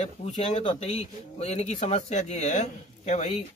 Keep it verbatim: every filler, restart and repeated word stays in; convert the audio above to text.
पूछेंगे तो ही इनकी समस्या ये है कि भाई।